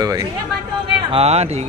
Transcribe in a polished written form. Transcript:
भाई। हाँ ठीक।